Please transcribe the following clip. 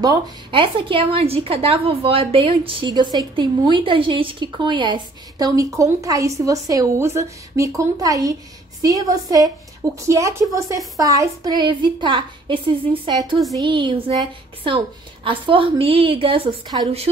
Bom, essa aqui é uma dica da vovó, é bem antiga, eu sei que tem muita gente que conhece. Então me conta aí se você usa, me conta aí se você, o que é que você faz para evitar esses insetozinhos, né? Que são as formigas, os